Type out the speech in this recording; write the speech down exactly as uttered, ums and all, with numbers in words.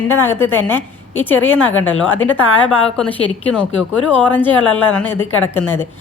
എന്റെ നഖത്തിൽ തന്നെ ഈ ചെറിയ നഖമുണ്ടല്ലോ, അതിന്റെ താഴെ ഭാഗമൊക്കെ ഒന്ന് ശരിക്കും നോക്കി നോക്കൂ, ഒരു ഓറഞ്ച് കളറിലാണ് ഇത് കിടക്കുന്നത്.